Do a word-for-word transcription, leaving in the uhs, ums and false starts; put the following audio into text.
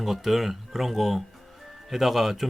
것들, 그런 거에다가 좀.